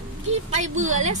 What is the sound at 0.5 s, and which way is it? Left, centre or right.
Speech, right.